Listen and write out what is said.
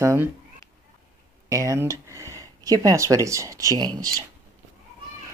And your password is changed.